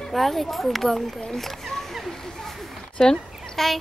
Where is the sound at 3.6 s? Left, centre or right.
Centre.